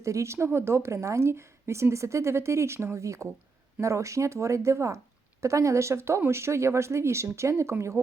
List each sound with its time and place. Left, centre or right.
0.0 s a woman's voice: right